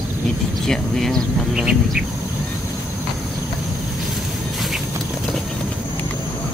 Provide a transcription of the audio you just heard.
មានតិចវានៅលើនេះ។